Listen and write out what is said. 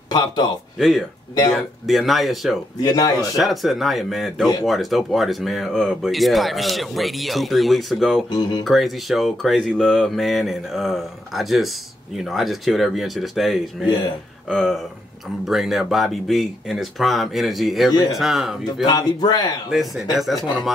Popped off. Yeah. Now, the Anaya show. The Anaya show. Shout out to Anaya, man. Dope artist, man. But yeah, Pirate Ship Radio. 2-3 weeks ago, crazy show, crazy love, man. And I just killed every inch of the stage, man. Yeah. I'm gonna bring that Bobby B in his prime energy every time. You feel Bobby me? Brown. Listen, that's one of my